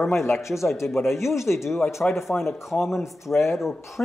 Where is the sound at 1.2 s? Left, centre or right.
Left.